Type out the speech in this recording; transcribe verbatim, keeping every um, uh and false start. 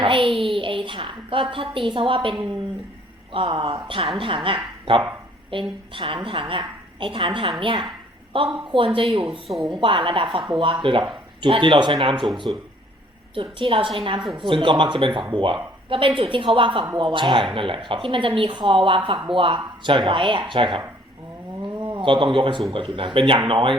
ไอไอฐานก็ถ้าตีซะว่าเป็นเอ่อฐานถังอ่ะ ครับ เป็นฐานถังอ่ะไอฐานถังเนี่ยต้องควรจะอยู่สูงกว่าระดับฝักบัว ระดับจุดที่เราใช้น้ำสูงสุด จุดที่เราใช้น้ำสูงสุด ซึ่งก็มักจะเป็นฝักบัว ก็เป็นจุดที่เขาวางฝักบัวไว้ ใช่นั่นแหละครับ ที่มันจะมีคอวางฝักบัว ใช่ครับ ไว้อะ ใช่ครับ อ๋อ ก็ต้องยกให้สูงกว่าจุดนั้น เป็นอย่างน้อย